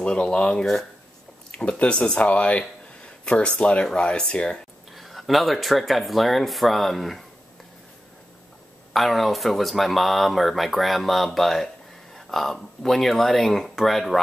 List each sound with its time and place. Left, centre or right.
0.0 s speech: left
4.9 s speech: centre
8.9 s speech: centre